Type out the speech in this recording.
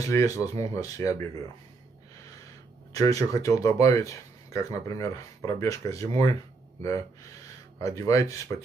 Если есть возможность, я бегаю. Что еще хотел добавить, как, например, пробежка зимой, да, одевайтесь.